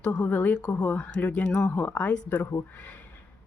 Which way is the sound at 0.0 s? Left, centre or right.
Centre.